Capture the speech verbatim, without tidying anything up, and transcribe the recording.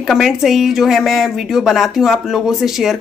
Comment से ही जो है मैं वीडियो बनाती हूँ, आप लोगों से शेयर।